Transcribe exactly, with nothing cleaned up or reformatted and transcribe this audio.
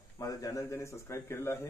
माझं चॅनल ज्यांनी सबस्क्राईब केलेलं आहे.